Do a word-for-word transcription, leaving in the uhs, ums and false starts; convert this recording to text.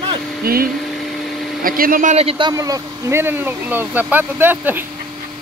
Mm. Aquí nomás le quitamos los, miren los, los zapatos de este.